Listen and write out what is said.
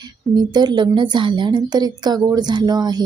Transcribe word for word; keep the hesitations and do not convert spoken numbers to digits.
मी तर लग्न झाल्यानंतर इतका गोड झालो आहे.